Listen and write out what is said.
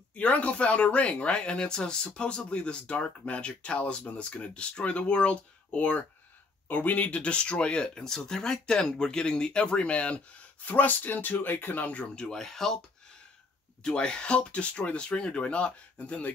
Your uncle found a ring, right? And it's supposedly this dark magic talisman that's going to destroy the world, or we need to destroy it. And so right then, we're getting the everyman thrust into a conundrum. Do I help? Do I help destroy this ring or do I not? And then they